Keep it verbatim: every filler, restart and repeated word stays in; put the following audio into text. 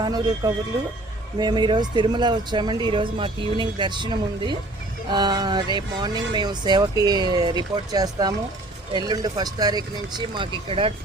కానూరు కబుర్లు. మేము ఈరోజు తిరుమల వచ్చామండి. ఈరోజు మాకు ఈవినింగ్ దర్శనం ఉంది. ఆ, రేపు మార్నింగ్ మేము సేవకి రిపోర్ట్ చేస్తాము. ఎల్లుండి ఫస్ట్ తారీఖు నుంచి మాకు ఇక్కడ.